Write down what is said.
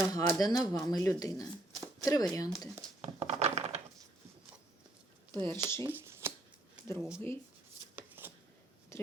Загадана вами людина. Три варіанти. Перший, другий.